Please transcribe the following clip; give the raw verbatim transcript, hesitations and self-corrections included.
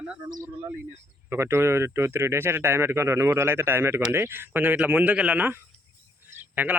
రెండు మూడు రోజులు ఈనేస్తుంది. ఒక two two three days అయితే టైం పెట్టుకోండి. రెండు మూడు రోజులు అయితే టైం పెట్టుకోండి. కొంచెం ఇట్లా ముందుకు వెళ్ళనా వెనకాల.